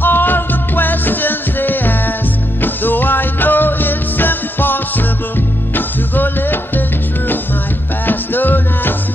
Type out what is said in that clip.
All the questions they ask, though I know it's impossible to go living through my past. Don't ask.